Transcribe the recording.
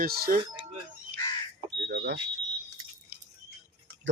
এসছে এই দাদা।